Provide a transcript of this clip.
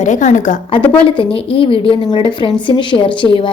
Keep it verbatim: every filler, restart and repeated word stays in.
വരെ കാണുക. അതുപോലെ തന്നെ ഈ വീഡിയോ നിങ്ങളുടെ ഫ്രണ്ട്സിന് ഷെയർ ചെയ്യുക.